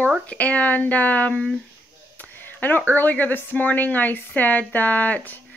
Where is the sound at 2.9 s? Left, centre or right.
Left.